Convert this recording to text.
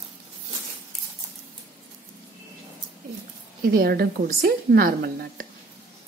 ಇದು ಎರಡನ್ನು ಕೂಡಿಸಿ ನಾರ್ಮಲ್ not.